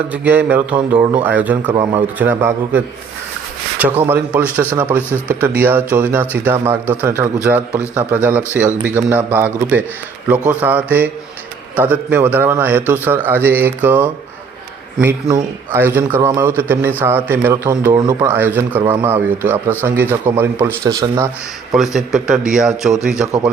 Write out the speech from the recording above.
જગ્યાએ મેરેથોન દોડનું આયોજન કરવામાં આવ્યું હતું, જેના ભાગરૂપે જખૌ મરીન પોલીસ સ્ટેશનના police inspector DR ચૌધરીના સીધા માર્ગદર્શન હેઠળ ગુજરાત પોલીસના પ્રજાલક્ષી અભિગમના ભાગરૂપે લોકો સાથે તાદાત્મ્ય વધારવાના હેતુસર આજે એક મીટનું આયોજન કરવામાં આવ્યું હતું. તેમની સાથે મેરેથોન દોડનું પણ આયોજન કરવામાં આવ્યું હતું. આ પ્રસંગે જખૌ મરીન પોલીસ સ્ટેશનના police inspector DR Chaudhary, Jakhau police.